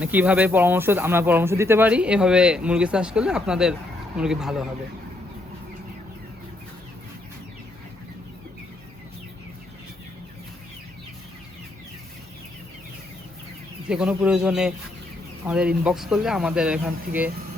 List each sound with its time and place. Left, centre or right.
0.0 s speech: centre
13.8 s speech: centre